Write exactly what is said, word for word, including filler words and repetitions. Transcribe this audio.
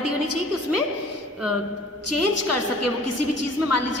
होनी चाहिए कि उसमें चेंज कर सके वो किसी भी चीज़ में। मान लीजिए।